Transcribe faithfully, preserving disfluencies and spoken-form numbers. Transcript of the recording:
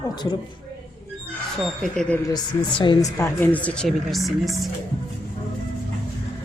Oturup sohbet edebilirsiniz. Çayınız, kahvenizi içebilirsiniz.